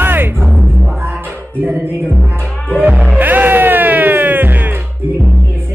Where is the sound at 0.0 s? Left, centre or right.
Right.